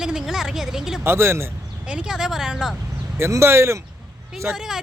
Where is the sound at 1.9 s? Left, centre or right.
Centre.